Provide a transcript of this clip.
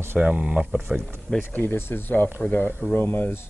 Sean más perfectos. Basically, this is for the aromas.